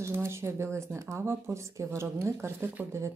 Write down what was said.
Жіночої білизни Ава, польський виробник, артикул.